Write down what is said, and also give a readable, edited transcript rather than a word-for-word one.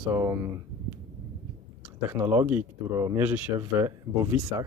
Technologii, którą mierzy się w bowisach.